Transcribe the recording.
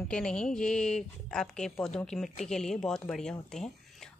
के नहीं, ये आपके पौधों की मिट्टी के लिए बहुत बढ़िया होते हैं।